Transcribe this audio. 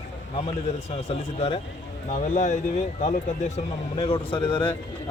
ನಾಮನಿರ್ದೇಶನ ಸಲ್ಲಿಸಿದ್ದಾರೆ. ನಾವೆಲ್ಲ ಇದ್ದೀವಿ. ತಾಲೂಕು ಅಧ್ಯಕ್ಷರು ನಮ್ಮ ಮುನೇಗೌಡರು ಸರ್ ಇದ್ದಾರೆ.